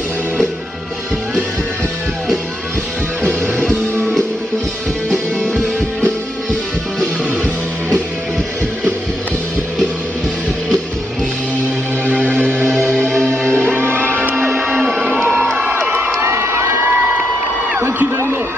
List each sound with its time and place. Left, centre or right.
5.1 s music: centre
12.4 s music: right
12.6 s music: centre
12.9 s music: centre
13.7 s music: right
15.0 s music: centre
16.2 s crowd: right